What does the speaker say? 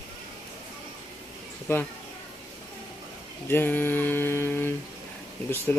Isa pa. Diyan. Gusto.